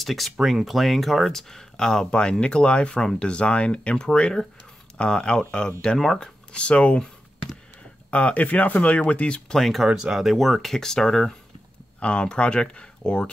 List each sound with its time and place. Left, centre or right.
0.0 s speech: centre
1.5 s speech: centre
6.5 s speech: left
8.1 s speech: left
9.6 s speech: centre
9.8 s speech: right
10.1 s speech: centre
12.0 s speech: left